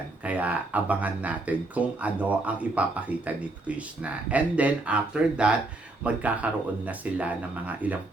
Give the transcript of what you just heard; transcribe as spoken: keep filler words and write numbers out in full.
Kaya abangan natin kung ano ang ipapakita ni Krishna. And then after that, magkakaroon na sila ng mga ilang.